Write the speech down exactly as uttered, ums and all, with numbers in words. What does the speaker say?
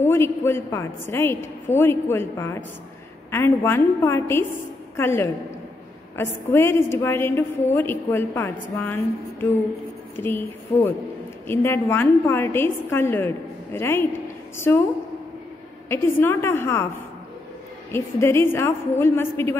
Four equal parts, right? Four equal parts, and one part is colored. A square is divided into four equal parts. One, two, three, four. In that one part is colored, right? So it is not a half. If there is a whole must be divided.